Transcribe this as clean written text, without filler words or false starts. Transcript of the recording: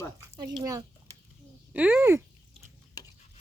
เอาชิมยัง อืม